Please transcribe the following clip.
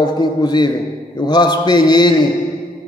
Que inclusive eu raspei ele.